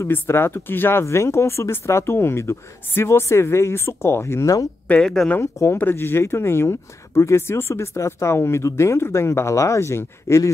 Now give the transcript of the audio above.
Substrato que já vem com substrato úmido. Se você vê isso, corre. Não pega, não compra de jeito nenhum, porque se o substrato está úmido dentro da embalagem, ele